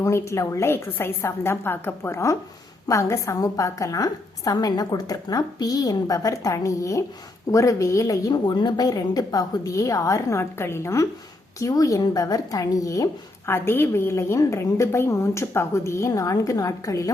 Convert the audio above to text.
யூனிட்ல உள்ள exercise some தான் பார்க்க போகிறோம். வாங்க சம்மு பார்க்கலாம். சம் என்ன கொடுத்துருக்குன்னா, பி என்பவர் தனியே ஒரு வேலையின் 1/2 பகுதியை 6 நாட்களிலும், கியூ என்பவர் தனியே அதே வேலையின் 2/3 பகுதியை 4 நாட்களிலும்.